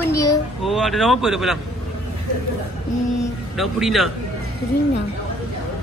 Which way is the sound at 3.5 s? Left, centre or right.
Centre.